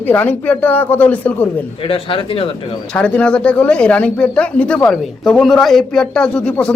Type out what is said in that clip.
Running পেয়ারটা কত হলে সেল করবেন? এটা 3500 টাকা ভাই। 3500 টাকা হলে এই রানিং পেয়ারটা নিতে পারবে। তো বন্ধুরা, এই পেয়ারটা যদি পছন্দ